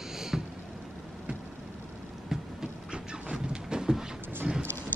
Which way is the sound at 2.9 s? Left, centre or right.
Right.